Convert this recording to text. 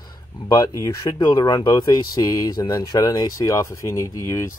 But you should be able to run both ACs and then shut an AC off if you need to use